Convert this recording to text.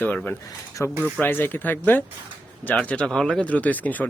পারবেন। সবগুলোর প্রাইস একই থাকবে। যার যেটা ভালো লাগে দ্রুত স্ক্রিনশট।